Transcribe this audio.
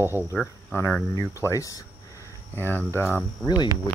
Holder on our new place, and really would